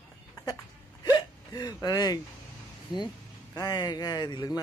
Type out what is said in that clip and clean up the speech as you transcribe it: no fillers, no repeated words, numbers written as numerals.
Paling. Kae dilengna.